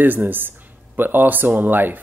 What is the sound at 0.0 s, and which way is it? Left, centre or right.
Speech, right.